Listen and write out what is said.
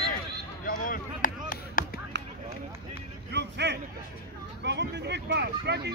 Jawohl. Jungs, hey! Warum den Rückpass? Flank.